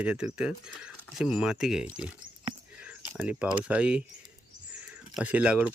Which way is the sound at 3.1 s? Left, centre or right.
Centre.